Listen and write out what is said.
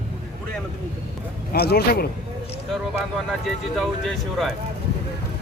पुढे या ना तुम्ही. हाँ, जोर से बोलो. सर्व बांधवांना जय जिजाऊ, जय शिवराय.